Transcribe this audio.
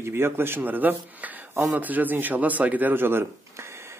Gibi yaklaşımları da anlatacağız inşallah saygıdeğer hocalarım.